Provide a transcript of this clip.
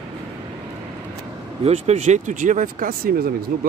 E hoje, pelo jeito, o dia vai ficar assim, meus amigos, nublado.